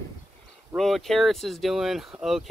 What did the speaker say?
Row of carrots is doing okay.